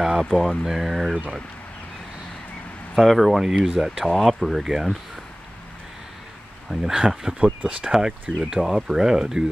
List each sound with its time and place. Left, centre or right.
0.2 s speech: centre
0.7 s speech: centre
3.0 s speech: centre
3.3 s speech: centre
6.7 s speech: centre
7.3 s speech: right